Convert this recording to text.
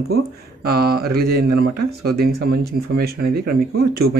Release అయిందనమాట. So దీనికి సంబంధించిన ఇన్ఫర్మేషన్ అనేది ఇక్కడ మీకు.